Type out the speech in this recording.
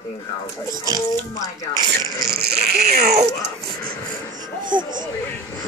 Oh my God.